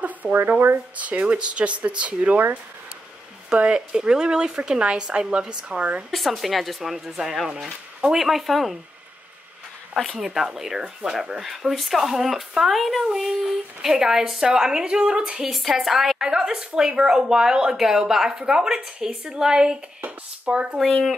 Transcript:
The four-door too, it's just the two-door, but it's really, really freaking nice. I love his car. There's something I just wanted to say, I don't know. Oh wait, my phone. I can get that later, whatever. But we just got home, finally. Hey guys, so I'm gonna do a little taste test. I got this flavor a while ago, but I forgot what it tasted like. Sparkling.